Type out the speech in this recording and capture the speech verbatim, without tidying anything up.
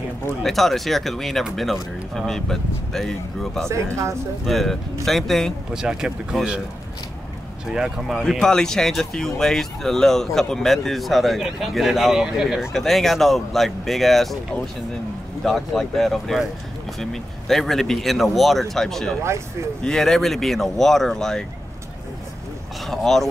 They taught us here because we ain't never been over there, you feel uh-huh. me? But they grew up out Same there. Concept. Yeah, same thing. But y'all kept the culture. Yeah. So y'all come out here. We probably change a few ways, a little couple methods how to get it out over here. Cause they ain't got no like big ass oceans and docks like that over there. Right. You feel me? They really be in the water type shit. Yeah, they really be in the water like all the way.